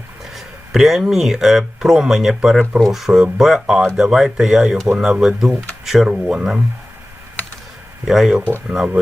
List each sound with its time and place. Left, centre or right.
0.3 s speech: centre
8.0 s speech: centre